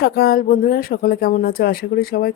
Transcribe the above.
সকাল বন্ধুরা, সকালে কেমন আছো? আশা করি সবাই।